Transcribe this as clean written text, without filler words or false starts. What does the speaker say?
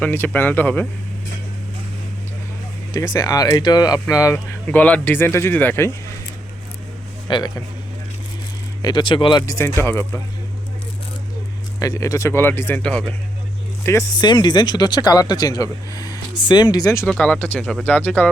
নিচে প্যানেলটা হবে, ঠিক আছে। আর এইটার আপনার গলার ডিজাইনটা যদি দেখাই, এই দেখেন, এটা হচ্ছে গলার ডিজাইনটা হবে আপনার, এই যে এটা হচ্ছে গলার ডিজাইনটা হবে, ঠিক আছে। সেম ডিজাইন, শুধু হচ্ছে কালারটা চেঞ্জ হবে, সেম ডিজাইন, শুধু কালারটা চেঞ্জ হবে। যার যে কালার।